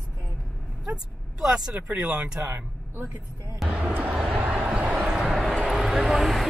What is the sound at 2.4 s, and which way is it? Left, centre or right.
Speech, right.